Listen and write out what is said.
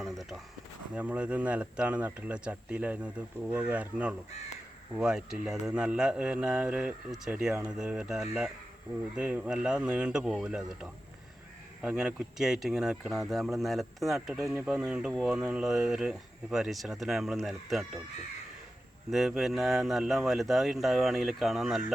കേട്ടോ. നമ്മളിത് നിലത്താണ് നട്ടിട്ടുള്ളത്, ചട്ടിയിലായിരുന്നു. ഇത് പൂവ് വരണുള്ളൂ, പൂവായിട്ടില്ല. അത് നല്ല പിന്നെ ഒരു ചെടിയാണിത്. പിന്നെ നല്ല ഇത് വല്ലാതെ നീണ്ടു പോവില്ല അത് കേട്ടോ. അങ്ങനെ കുറ്റിയായിട്ട് ഇങ്ങനെ നിൽക്കണം. അത് നമ്മൾ നിലത്ത് നട്ടിട്ട് ഇനിയിപ്പോൾ നീണ്ടു പോകുന്നുള്ള ഒരു പരീക്ഷണത്തിന് നമ്മൾ നിലത്ത് നട്ട് നോക്കി. ഇത് പിന്നെ നല്ല വലുതായി ഉണ്ടാവുകയാണെങ്കിൽ കാണാൻ നല്ല.